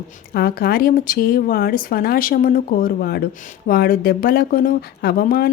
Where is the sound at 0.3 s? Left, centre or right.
Left.